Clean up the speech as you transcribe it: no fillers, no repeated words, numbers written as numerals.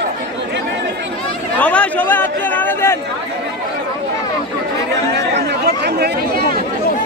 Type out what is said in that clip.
সবাই সবাই আজকে নাড়া দেন।